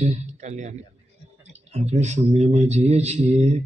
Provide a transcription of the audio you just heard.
આપણે સમયમાં જઈએ છીએ.